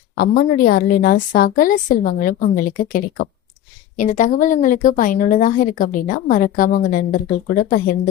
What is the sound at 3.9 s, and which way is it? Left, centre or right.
A woman's voice, left.